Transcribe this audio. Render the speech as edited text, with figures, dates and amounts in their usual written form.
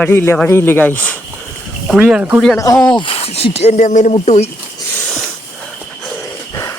വഴിയില്ല, വഴിയില്ല guys. കുഴിയാണ്, കുഴിയാണ്. Oh shit, എന്റെ അമ്മേനെ മുട്ടുപോയി.